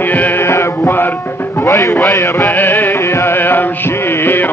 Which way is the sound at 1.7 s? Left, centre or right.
Left.